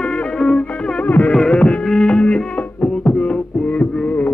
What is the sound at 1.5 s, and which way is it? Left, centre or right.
Music, left.